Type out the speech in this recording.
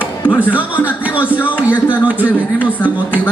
Somos Nativo Show y esta noche venimos a motivar.